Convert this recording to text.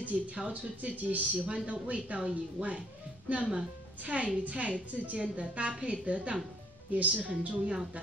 自己调出自己喜欢的味道以外，那么菜与菜之间的搭配得当也是很重要的。